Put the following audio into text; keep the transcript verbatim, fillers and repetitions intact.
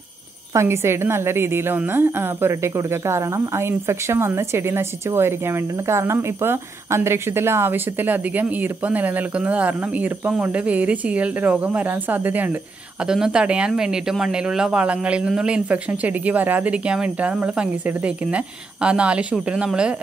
Fungicide നല്ല രീതിയിലൊന്ന് പുരട്ടി കൊടുക്കുക. കാരണം ആ ഇൻഫെക്ഷൻ വന്ന് ചെടി നശിച്ചു പോയിരിക്കാൻ വേണ്ടിയാണ്. കാരണം ഇപ്പോൾ അന്തരീക്ഷത്തിൽ ആവശ്യത്തിലധികം ഈർപ്പം നിലനിൽക്കുന്നത് കാരണം ഈർപ്പം കൊണ്ട് വേര് ചീയൽ രോഗം വരാൻ സാധ്യതയുണ്ട്. അതൊന്ന് തടയാൻ വേണ്ടിയിട്ട് മണ്ണിലുള്ള വളങ്ങളിൽ നിന്നുള്ള ഇൻഫെക്ഷൻ ചെടിക്ക് വരാതിരിക്കാൻ വേണ്ടിയിട്ടാണ് നമ്മൾ ഫംഗിസൈഡ് തേക്കുന്നത്. ആ നാല് ഷൂട്ടിന് നമ്മൾ